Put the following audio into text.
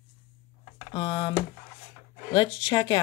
Let's check out.